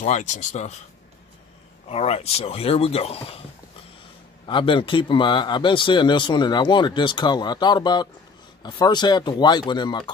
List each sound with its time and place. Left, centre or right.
0.0 s speech: left
1.9 s speech: left
4.5 s speech: left